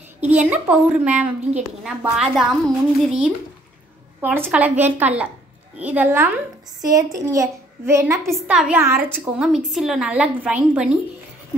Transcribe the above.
இது என்ன powder ma'am அப்படின்னு கேட்டிங்கன்னா, பாதாம், முந்திரி, உடச்சக்கடலை, வேர்க்கடலை இதெல்லாம் சேர்த்து நீங்கள் வேணால் பிஸ்தாவையும் அரைச்சிக்கோங்க. மிக்சியில் நல்லா கிரைண்ட் பண்ணி.